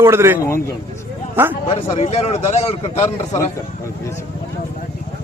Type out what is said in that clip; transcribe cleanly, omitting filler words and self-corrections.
ಹೊಡೆದ್ರಿ? ಹಾ. ಬರ್ರಿ ಸರ್, ಇಲ್ಲೇ ನೋಡಿ, ದನಗಳು ಟರ್ನ್ ಸರ್.